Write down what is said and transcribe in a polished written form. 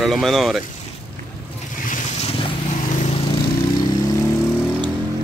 Los menores.